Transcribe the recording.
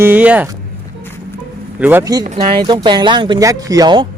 อะหรือว่าพี่นายต้องแปลงร่างเป็นยักษ์เขียว